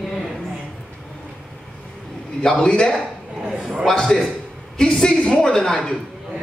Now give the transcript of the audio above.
Y'all believe that? Watch this. He sees more than I do.